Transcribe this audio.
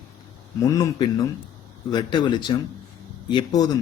முன்னும் பின்னும் வெட்ட வெளிச்சம், எப்போதும்.